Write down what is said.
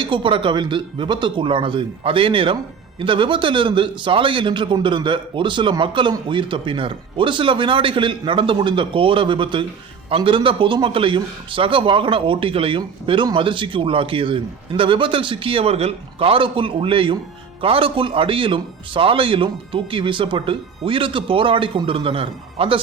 குப்புற கவிழ்ந்து விபத்துக்குள்ளானது. அதே நேரம் இந்த விபத்திலிருந்து சாலையில் நின்று கொண்டிருந்த ஒரு சில மக்களும் உயிர் தப்பினர். ஒரு சில வினாடிகளில் நடந்து முடிந்த கோர விபத்து அங்கிருந்த பொதுமக்களையும் சக வாகன ஓட்டிகளையும் பெரும் அதிர்ச்சிக்கு உள்ளாக்கியது. இந்த விபத்தில் சிக்கியவர்கள் காருக்குள் உள்ளேயும் காருக்குள் அடியிலும் சாலையிலும் தூக்கி வீசப்பட்டு உயிருக்கு போராடி கொண்டிருந்தனர். அந்த